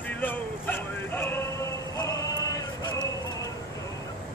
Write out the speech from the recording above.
Below, boys.